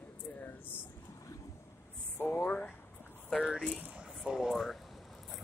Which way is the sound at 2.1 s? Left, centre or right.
Left.